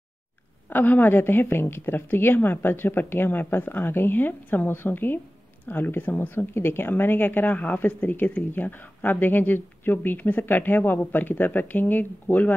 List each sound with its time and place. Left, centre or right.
0.7 s speech: left